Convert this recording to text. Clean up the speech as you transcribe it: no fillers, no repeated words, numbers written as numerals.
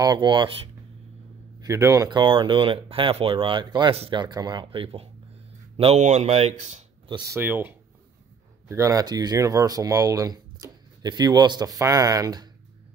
Hogwash. If you're doing a car and doing it halfway right, the glass has got to come out, people. No one makes the seal. You're going to have to use universal molding. If you was to find